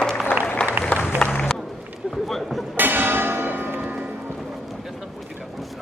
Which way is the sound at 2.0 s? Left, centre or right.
Centre.